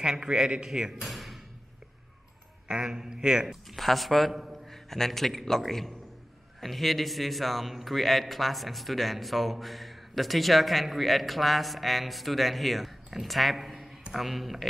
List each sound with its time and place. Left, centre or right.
0.0 s a man's voice: centre
1.0 s a sound: centre
2.7 s a man's voice: centre
3.4 s a man's voice: centre
4.6 s a man's voice: centre